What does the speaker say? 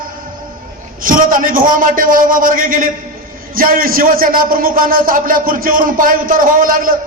सुरत आणि गोवा माटे मार्गे गेली. ज्यावेळी शिवसेना प्रमुखांना आपल्या खुर्चीवरून पाय उतार व्हावं लागलं.